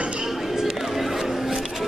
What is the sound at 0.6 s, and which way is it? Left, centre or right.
Chatter, centre.